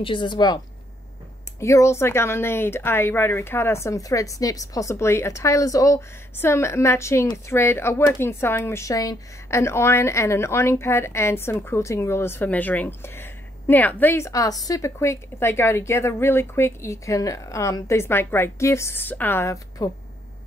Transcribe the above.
Inches as well. You're also going to need a rotary cutter, some thread snips, possibly a tailor's awl, some matching thread, a working sewing machine, an iron and an ironing pad, and some quilting rulers for measuring. Now, these are super quick. They go together really quick. You can, these make great gifts for